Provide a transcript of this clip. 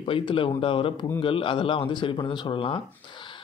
வயிற்றில் உண்டாகிற புண்கள் அதெல்லாம் வந்து சரி பண்ணுதுன்னு சொல்லலாம்.